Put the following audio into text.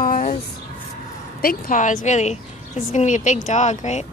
Paws. Big paws, really. This is going to be a big dog, right?